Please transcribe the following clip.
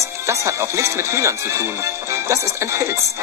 Das hat auch nichts mit Hühnern zu tun. Das ist ein Pilz.